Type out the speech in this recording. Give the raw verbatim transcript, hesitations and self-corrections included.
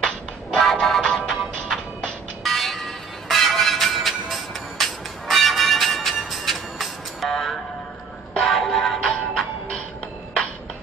(no speech)